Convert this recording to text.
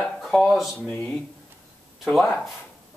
That caused me to laugh.